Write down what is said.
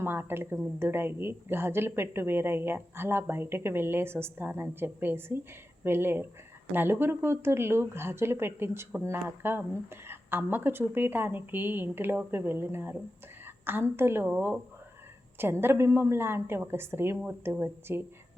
మాటలకి ముగ్ధుడయ్యి గాజులు పెట్టు వీరయ్య, అలా బయటకు వెళ్ళేసి వస్తానని చెప్పేసి వెళ్ళారు. నలుగురు కూతుర్లు గాజులు పెట్టించుకున్నాక అమ్మకు చూపించటానికి ఇంటిలోకి వెళ్ళినారు. అంతలో చంద్రబింబం లాంటి ఒక స్త్రీమూర్తి వచ్చి.